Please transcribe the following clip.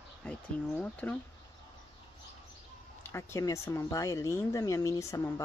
Aí tem outro. Aqui a minha samambaia linda, minha mini samambaia.